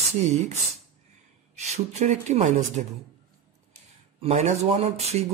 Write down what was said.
6, সূত্রের একটি মাইনাস দেব, -1 আর 3।